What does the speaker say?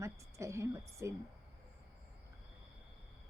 มัดจิตใจให้หมดสิ้น